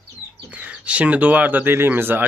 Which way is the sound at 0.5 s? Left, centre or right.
Right.